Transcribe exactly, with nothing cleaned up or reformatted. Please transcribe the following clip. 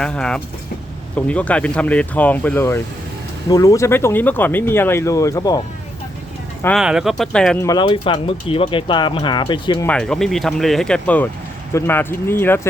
นะครับ ตรงนี้ก็กลายเป็นทำเลทองไปเลย หนูรู้ใช่ไหมตรงนี้เมื่อก่อนไม่มีอะไรเลยเขาบอก อ่า แล้วก็ป้าแตนมาเล่าให้ฟังเมื่อกี้ว่าแกตามหาไปเชียงใหม่ก็ไม่มีทำเลให้แกเปิด จนมาที่นี่แล้ว